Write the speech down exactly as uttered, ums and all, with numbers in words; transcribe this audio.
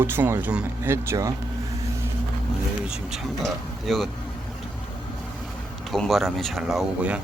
보충을 좀 했죠. 여기 지금 찬바 여기 돈바람이 잘 나오고요.